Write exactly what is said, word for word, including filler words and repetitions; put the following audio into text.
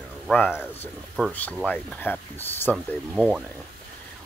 Rise and first light, happy Sunday morning.